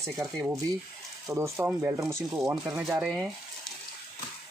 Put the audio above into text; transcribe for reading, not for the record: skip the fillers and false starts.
करते हैं वो भी। तो दोस्तों हम वेल्डर मशीन को ऑन करने जा रहे हैं।